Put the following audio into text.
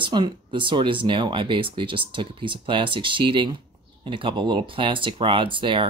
This one, the sword is new. I basically just took a piece of plastic sheeting and a couple little plastic rods there.